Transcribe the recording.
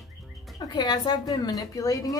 Okay, as I've been manipulating